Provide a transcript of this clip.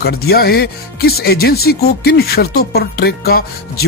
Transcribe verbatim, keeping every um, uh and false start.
कर दिया है। किस एजेंसी को किन शर्तों पर ट्रैक का।